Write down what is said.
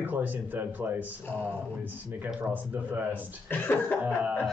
Close in third place was Nikephoros the First.